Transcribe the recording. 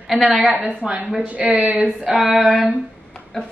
And then I got this one, which is a